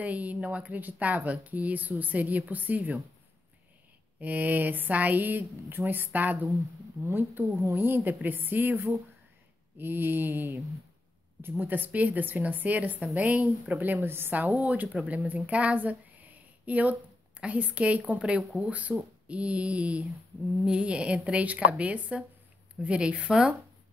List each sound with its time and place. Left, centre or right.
0.0 s speech: right
4.2 s speech: right
14.6 s speech: right
18.4 s speech: centre
18.7 s speech: right